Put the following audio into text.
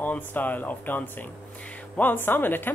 Own style of dancing. While Simon attempted